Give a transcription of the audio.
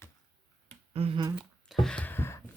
Угу.